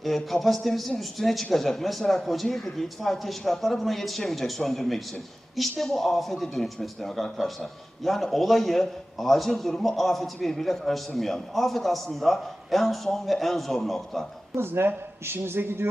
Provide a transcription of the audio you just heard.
Kapasitemizin üstüne çıkacak. Mesela Kocaeli'deki itfaiye teşkilatları buna yetişemeyecek söndürmek için. İşte bu afete dönüşmesi demek arkadaşlar. Yani olayı, acil durumu afeti birbiriyle karıştırmayalım. Afet aslında en son ve en zor nokta. Ne? İşimize gidiyoruz.